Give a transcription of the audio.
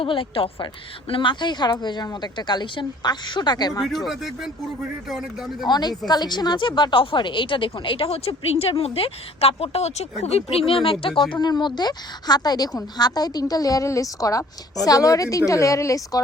একটা অফার, মানে মাথাই খারাপ হয়ে যাওয়ার মতো একটা কালেকশন 500 টাকায় মাত্র। ভিডিওটা দেখবেন, পুরো ভিডিওটা অনেক দামি দামি অনেক কালেকশন আছে, বাট অফারে। এইটা দেখুন, এটা হচ্ছে প্রিন্টের মধ্যে, কাপড়টা হচ্ছে খুবই প্রিমিয়াম একটা কটনের মধ্যে। হাতায় দেখুন, হাতায় তিনটা লেয়ারে লেস করা, সালোয়ারে তিনটা লেয়ারে লেস করা।